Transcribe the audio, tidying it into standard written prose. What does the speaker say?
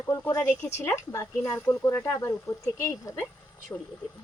নারকোল কোড়া রেখেছিলাম, বাকি নারকোল কোড়াটা আবার উপর থেকে এইভাবে ছড়িয়ে দেব।